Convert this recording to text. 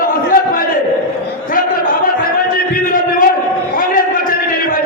असलंच पाहिजे. खरं तर बाबासाहेबांची बिनविरोध निवड काँग्रेस पक्षाने केली पाहिजे.